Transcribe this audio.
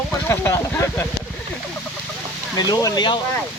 ไม่รู้ว่าเลี้ยว